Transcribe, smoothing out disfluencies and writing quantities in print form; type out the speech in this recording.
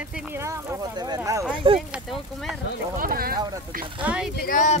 Esta mirada matadora. Ay, venga, te voy a comer. Te como. Ay, te como.